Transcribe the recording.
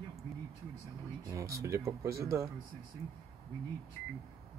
Ну, судя по позе, да.